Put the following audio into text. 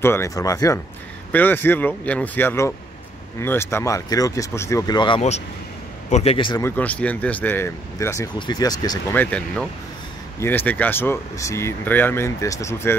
Toda la información. Pero decirlo y anunciarlo no está mal. Creo que es positivo que lo hagamos porque hay que ser muy conscientes de las injusticias que se cometen, ¿no? Y en este caso, si realmente esto sucede,